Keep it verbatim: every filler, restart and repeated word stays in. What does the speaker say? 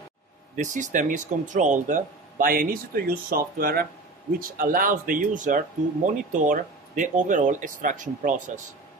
The system is controlled by an easy-to-use software which allows the user to monitor the overall extraction process.